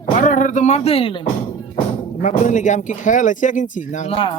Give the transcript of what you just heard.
12-18 তো মাপ দিয়ে নিলেন। মাপ দিয়ে নিলে আমি কি খেয়াল আছে 1 ইঞ্চি না? না।